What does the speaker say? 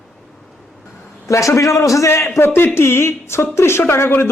তাহলে 120 নম্বর বলছে যে প্রতিটি 3600 টাকা করে।